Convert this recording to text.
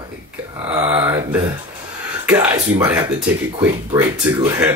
My God. Guys, we might have to take a quick break to go ahead.